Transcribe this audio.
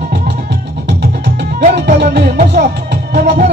Gari tola ni moso, thema.